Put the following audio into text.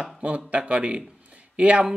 আত্মহত্যা করে। এ।